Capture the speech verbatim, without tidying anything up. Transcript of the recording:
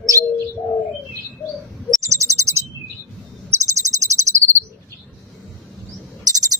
(no speech)